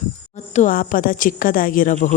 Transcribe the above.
ಮತ್ತು ಆ ಪದ ಚಿಕ್ಕದಾಗಿರಬಹುದು.